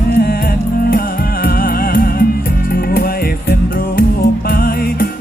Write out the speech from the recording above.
หน้า ช่วยเซ็นรูปไป